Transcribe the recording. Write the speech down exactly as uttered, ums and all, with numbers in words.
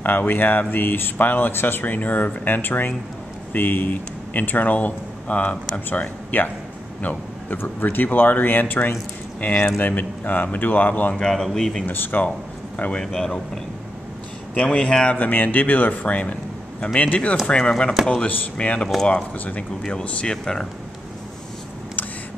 Uh, we have the spinal accessory nerve entering the internal, uh, I'm sorry, yeah, no, the vertebral artery entering and the uh, medulla oblongata leaving the skull by way of that opening. Then we have the mandibular foramen. Now, mandibular foramen, I'm going to pull this mandible off because I think we'll be able to see it better.